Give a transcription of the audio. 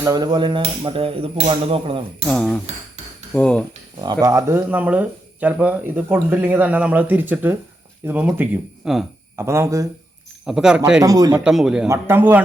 Level പോലെ തന്നെ മറ്റേ ഇത് പോവാണ്ട് നോക്കണതാണ്. ആ ആ. ഓ. അപ്പോൾ അത് നമ്മൾ ചിലപ്പോൾ ഇത് കൊണ്ടില്ലെങ്കിൽ തന്നെ നമ്മൾ തിരിച്ചിട്ട് ഇതിപ്പോൾ മുട്ടിക്കും. അപ്പോൾ നമുക്ക് അപ്പോൾ കറക്റ്റ് ആയിരിക്കും, മട്ടം പോലെ. മട്ടം പോവാണ്ട്.